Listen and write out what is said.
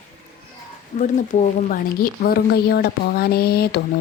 ഇവിടുന്ന് പോകുമ്പോൾ വെറും കയ്യോടെ പോകാനേ തോന്നൂല.